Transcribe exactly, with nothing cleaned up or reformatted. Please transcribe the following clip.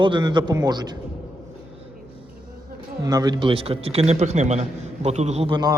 Не допоможуть. Навіть близько. Тільки не пихни мене, бо тут глибина.